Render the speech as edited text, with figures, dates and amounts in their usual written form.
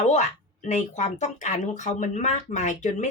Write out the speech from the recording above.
อะในความต้องการของเขามันมากมายจนไม่